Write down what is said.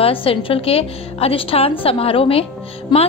Central के अधिष्ठान समारोह में मां।